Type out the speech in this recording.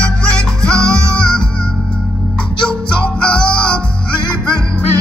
Every time you talk of leaving me.